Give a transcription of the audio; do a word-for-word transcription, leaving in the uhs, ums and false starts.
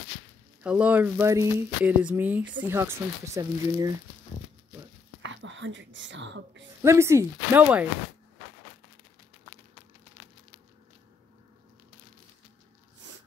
Hello everybody, it is me, Seahawks twenty-four seven Junior What? I have a hundred subs. Let me see. No way.